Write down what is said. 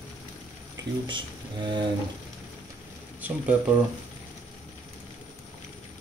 Cubes and some pepper.